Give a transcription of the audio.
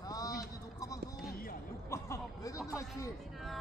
자, 이제 녹화 방송. 레전드 매치.